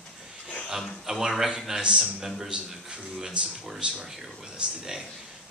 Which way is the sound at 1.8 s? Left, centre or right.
Right.